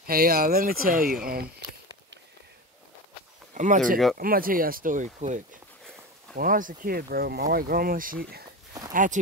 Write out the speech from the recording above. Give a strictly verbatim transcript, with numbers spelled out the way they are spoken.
Hey, uh, let me tell you, um, I'm gonna tell There we go. I'm gonna tell you a story quick. When I was a kid, bro, my white grandma, she I had to.